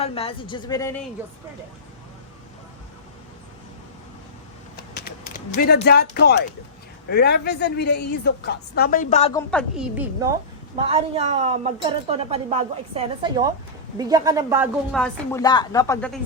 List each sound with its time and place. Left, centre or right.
0.0 s speech: centre
4.8 s a woman's voice: left
9.5 s speech: centre
10.8 s speech: centre